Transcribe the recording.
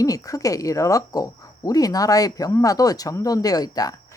이미 크게 이르렀고 우리나라의 병마도 정돈되어 있다.